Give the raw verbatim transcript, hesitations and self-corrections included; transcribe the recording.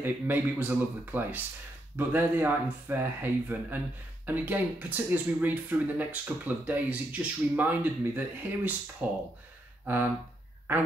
It, maybe it was a lovely place. But there they are in Fairhaven. And, and again, particularly as we read through in the next couple of days, it just reminded me that here is Paul um, out.